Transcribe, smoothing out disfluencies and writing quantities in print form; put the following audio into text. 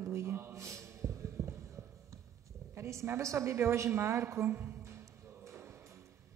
Aleluia. Caríssima, abre sua Bíblia hoje, Marco.